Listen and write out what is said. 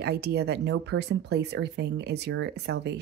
Idea that no person, place, or thing is your salvation.